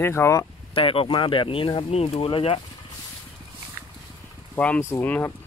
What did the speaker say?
ให้เขาแตกออกมาแบบนี้นะครับ นี่ดูระยะ ความสูงนะครับ